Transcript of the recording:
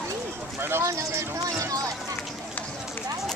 Right up. Oh no, they're throwing it all at.